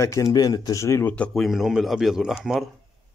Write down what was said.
لكن بين التشغيل والتقويم اللي هم الأبيض والأحمر.